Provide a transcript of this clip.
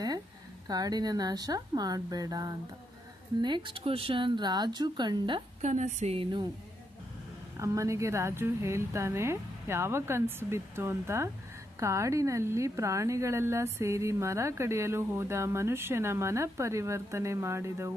ಕಾಡಿನ ನಾಶ ಮಾಡಬೇಡ ಅಂತ. ನೆಕ್ಸ್ಟ್ ಕ್ವಶನ್, ರಾಜು ಕಂಡ ಕನಸೇನು? ಅಮ್ಮನಿಗೆ ರಾಜು ಹೇಳ್ತಾನೆ ಯಾವ ಕನಸು ಬಿತ್ತು ಅಂತ. ಕಾಡಿನಲ್ಲಿ ಪ್ರಾಣಿಗಳೆಲ್ಲ ಸೇರಿ ಮರ ಕಡಿಯಲು ಹೋದ ಮನುಷ್ಯನ ಮನ ಪರಿವರ್ತನೆ ಮಾಡಿದವು.